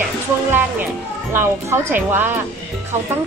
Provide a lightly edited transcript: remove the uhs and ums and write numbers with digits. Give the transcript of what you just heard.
ช่วงแรกเนี่ยเราเข้าใจว่าเขาตั้ง